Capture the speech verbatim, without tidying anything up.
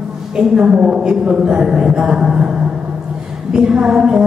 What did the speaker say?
إنه ابن الدار البيضاء. بها.